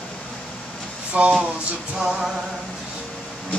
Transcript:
Falls apart.